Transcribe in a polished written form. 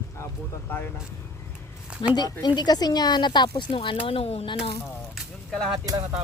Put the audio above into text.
Naabutan tayo ng Hindi kasi niya natapos nung ano, nung una, no. Oo. Yung kalahati lang natapos.